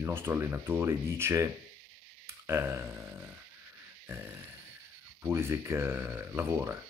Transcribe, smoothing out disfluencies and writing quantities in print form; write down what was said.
Il nostro allenatore dice Pulisic lavora.